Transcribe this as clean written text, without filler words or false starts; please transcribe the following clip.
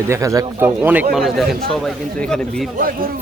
দেখা যাক। তো অনেক মানুষ দেখেন, সবাই কিন্তু এখানে ভিড়।